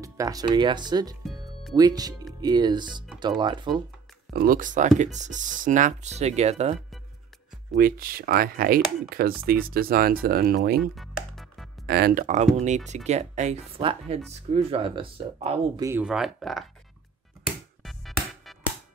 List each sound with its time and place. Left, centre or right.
0.0 s speech: centre
1.2 s music: centre
1.8 s speech: centre
4.3 s speech: right
10.8 s music: centre
11.8 s speech: right; by 16.6 s centre
17.8 s music: centre